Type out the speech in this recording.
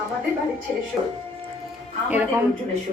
এরকম।